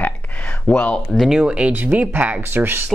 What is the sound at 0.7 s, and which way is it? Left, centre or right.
Speech, centre.